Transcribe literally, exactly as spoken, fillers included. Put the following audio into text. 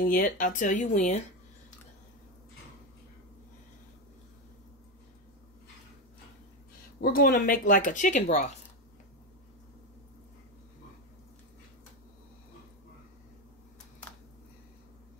Yet, I'll tell you when. We're going to make like a chicken broth.